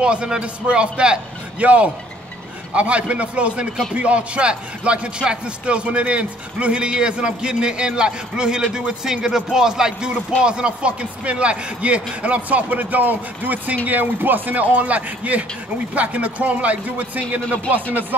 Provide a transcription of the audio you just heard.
Bars and I just spray off that. Yo, I'm hyping the flows in the compete all track, like contracting stills when it ends. Blue Heeler years and I'm getting it in like Blue Heeler do a ting of the bars, like do the bars and I fucking spin like, yeah, and I'm top of the dome, do a ting, yeah, and we busting it on like, yeah, and we packing the chrome like do a ting and then the busting the zone.